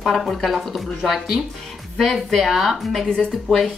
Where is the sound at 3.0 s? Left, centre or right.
Centre.